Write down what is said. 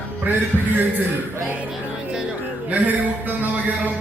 പ്രേരിപ്പിക്കുകയും ചെയ്യും. ലഹരിമുക്ത നവകേരളം.